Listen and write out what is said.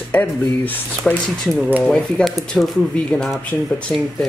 Edley's spicy tuna roll. Wifey got the tofu vegan option, but same thing.